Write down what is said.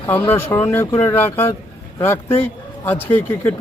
আমরা স্মরণীয় করে রাখতেই আজকে এই ক্রিকেট।